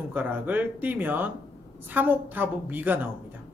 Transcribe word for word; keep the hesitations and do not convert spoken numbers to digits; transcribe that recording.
손가락을 띄면 삼 옥타브 미가 나옵니다.